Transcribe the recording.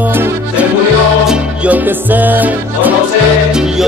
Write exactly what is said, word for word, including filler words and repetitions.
Se murió. Yo qué sé, Solo sé. Yo.